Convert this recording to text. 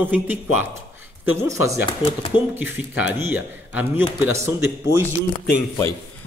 94. Então vamos fazer a conta como que ficaria a minha operação depois de um tempo aí.